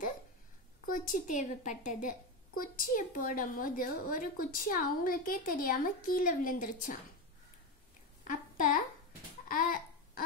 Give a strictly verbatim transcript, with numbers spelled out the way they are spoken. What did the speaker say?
குச்சி தேவைப்பட்டது. குச்சியை போடும் போது ஒரு குச்சி அவங்களுக்கே தெரியாம கீழே விழுந்துருச்சாம். அப்ப.